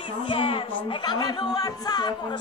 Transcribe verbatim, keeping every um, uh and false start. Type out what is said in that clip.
E kam kaluar cakun.